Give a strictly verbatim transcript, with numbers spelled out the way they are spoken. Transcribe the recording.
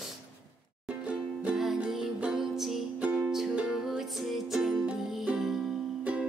难以忘记初次见你。